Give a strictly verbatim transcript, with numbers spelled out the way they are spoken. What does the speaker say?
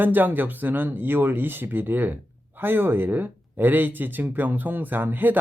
현장 접수는 이월 이십일일 화요일 엘에이치 증평 송산 해당.